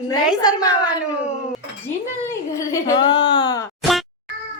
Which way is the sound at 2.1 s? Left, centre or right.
Centre.